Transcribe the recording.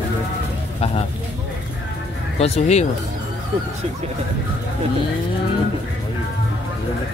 Ajá. Con sus hijos.